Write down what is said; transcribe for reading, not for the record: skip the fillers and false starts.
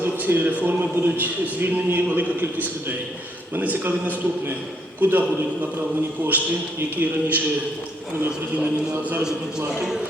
Цієї реформи будуть звільнені велика кількість людей. Мене цікавить наступне: куди будуть направлені кошти, які раніше були приділені на заробітну плату?